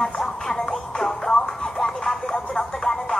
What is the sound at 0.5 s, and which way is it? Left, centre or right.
Music, centre.